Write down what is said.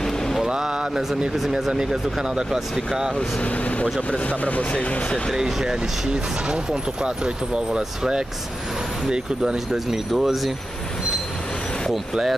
Olá, meus amigos e minhas amigas do canal da Classificarros. Hoje eu vou apresentar para vocês um C3 GLX 1.4 8 válvulas flex, veículo do ano de 2012, completo.